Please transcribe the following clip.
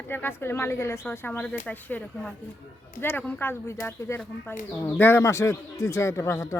কাজ করলে মালিক গেলে 600, আমার যে 400 এরকম আর কি, যেরকম কাজ বুঝে আর কি, যেরকম পাই এরকম। দেখা যায় মাসে 3-4 হাজার 5 হাজার।